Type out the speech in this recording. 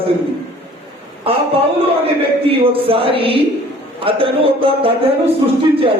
రాసింది. ఆ పౌలు అనే వ్యక్తి ఒకసారి అతను ఒక కథను సృష్టించాడు.